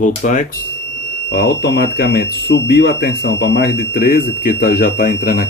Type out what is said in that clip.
Voltaicos. Automaticamente subiu a tensão para mais de 13, porque já está entrando aqui.